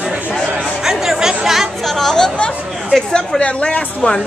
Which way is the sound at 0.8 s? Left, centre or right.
Centre.